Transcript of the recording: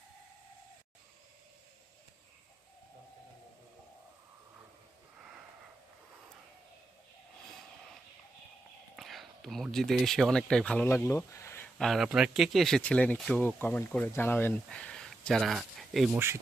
তো মসজিদে এসে অনেকটাই ভালো লাগলো। আর আপনারা কে কে এসেছিলেন একটু কমেন্ট করে জানাবেন যারা এই মসজিদ।